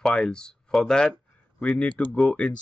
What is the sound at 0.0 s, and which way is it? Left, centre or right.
Speech, centre.